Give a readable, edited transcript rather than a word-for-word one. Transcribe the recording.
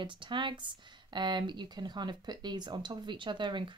Tags. You can kind of put these on top of each other and